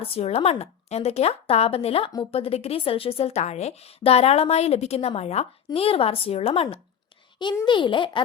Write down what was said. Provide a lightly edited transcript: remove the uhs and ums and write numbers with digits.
വാർച്ചയുള്ള മണ്ണ്. എന്തൊക്കെയാ? താപനില 30 ഡിഗ്രി സെൽഷ്യസിൽ താഴെ, ധാരാളമായി ലഭിക്കുന്ന മഴ, നീർവാർച്ചയുള്ള മണ്ണ്. ഇന്ത്യയിലെ